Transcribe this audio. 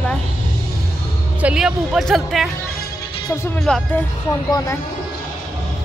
चलिए अब ऊपर चलते हैं, सबसे मिलवाते हैं कौन कौन है।